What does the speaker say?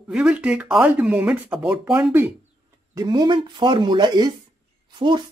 We will take all the moments about point B. The moment formula is force.